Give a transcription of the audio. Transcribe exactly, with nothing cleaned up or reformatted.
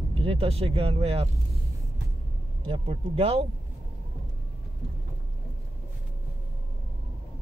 A gente tá chegando é a, é a Portugal.